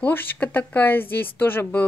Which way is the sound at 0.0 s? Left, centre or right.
Left.